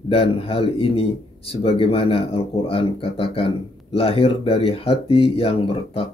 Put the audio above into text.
Dan hal ini sebagaimana Al-Quran katakan, lahir dari hati yang bertakwa.